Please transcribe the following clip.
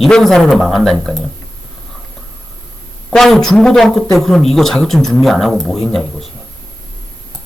이런 사례로 망한다니까요. 아니 중고등학교 때 그럼 이거 자격증 준비 안 하고 뭐 했냐 이거지.